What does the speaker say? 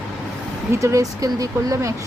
ভিতরে স্কেল দিয়ে করলাম।